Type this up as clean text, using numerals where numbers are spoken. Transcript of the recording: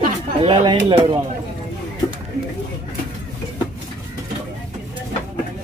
எல்லா லைன்ல வருவாங்க.